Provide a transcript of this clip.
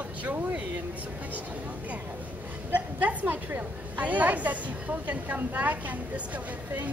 Joy and so much to look at. That's my thrill. I like that people can come back and discover things.